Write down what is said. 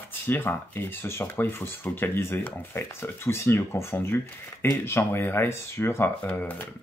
Et ce sur quoi il faut se focaliser en fait, tout signe confondu, et j'embrayerai sur